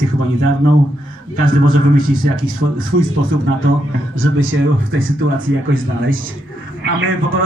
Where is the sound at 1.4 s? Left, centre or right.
Right.